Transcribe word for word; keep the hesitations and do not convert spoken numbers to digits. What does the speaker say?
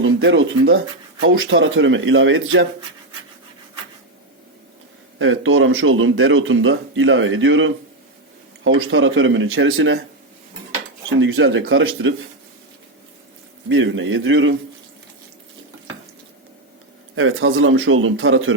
Dereotunu da havuç taratörüme ilave edeceğim. Evet, doğramış olduğum dereotunu da ilave ediyorum havuç taratörümün içerisine. Şimdi güzelce karıştırıp birbirine yediriyorum. Evet, hazırlamış olduğum taratörü.